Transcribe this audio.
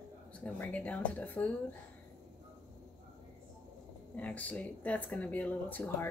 I'm just gonna bring it down to the food. Actually, that's gonna be a little too hard.